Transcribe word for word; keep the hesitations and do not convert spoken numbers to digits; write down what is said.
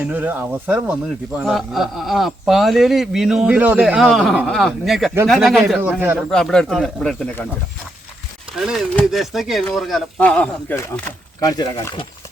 അതിനൊരു അവസരം വന്ന് കിട്ടിയപ്പോ ആ, ആ, ആ, പാലേലി വിനോദ് അല്ലേ? ആ, വിനോദ്, വിനോദ്, ആ, ആ, ഞാൻ ക- ഞാൻ- ഞാൻ കാണിച്ചു തരാം, ഞാൻ കാണിച്ചു തരാം. ഇവിടെ അടുത്ത് തന്നെ, ഇവിടെ അടുത്ത് തന്നെ കാണിച്ചു തരാം. അയാള് വിദേശത്തൊക്കെ ആയിരുന്നു കുറെ കാലം. ആ ആ എനിക്കറിയാം. ആ, കാണിച്ചു തരാം, കാണിച്ചു തരാം.